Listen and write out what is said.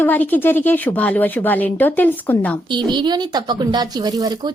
వారికి జరిగే శుభాలు అశుభాలేంటో తెలుసుకుందాం. ఈ వీడియోని తప్పకుండా చివరి వరకు.